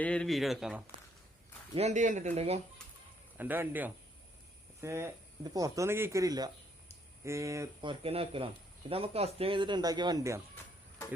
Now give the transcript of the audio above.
ഈ ഒരു വീഡിയോ എടുക്കാന്നോ? ഈ വണ്ടി കണ്ടിട്ടുണ്ടോ? എന്റെ വണ്ടിയോ? പക്ഷേ ഇത് പുറത്തൊന്നും കേൾക്കലില്ല, ഈ പുറക്കന്നെ വെക്കലാണ്. ഇത് നമ്മൾ കസ്റ്റം ചെയ്തിട്ട് ഉണ്ടാക്കിയ വണ്ടിയാണ്.